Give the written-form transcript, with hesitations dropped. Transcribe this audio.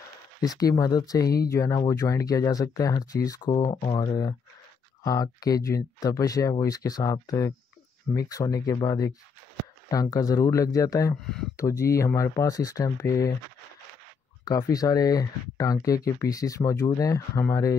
इसकी मदद से ही जो है ना वो जॉइंट किया जा सकता है हर चीज़ को, और आग के जो तपिश है वो इसके साथ मिक्स होने के बाद एक टांका ज़रूर लग जाता है। तो जी हमारे पास इस टाइम पे काफ़ी सारे टांके के पीसेस मौजूद हैं। हमारे।